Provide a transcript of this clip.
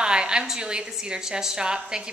Hi, I'm Julie at the Cedar Chest Shop. Thank you.